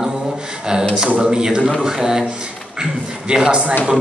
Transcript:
Jsou velmi jednoduché, věhlasné.